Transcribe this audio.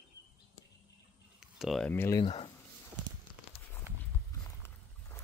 To je Milina.